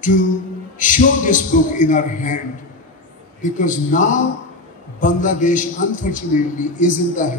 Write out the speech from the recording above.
To show this book in our hand, because now Bangladesh, unfortunately, is in the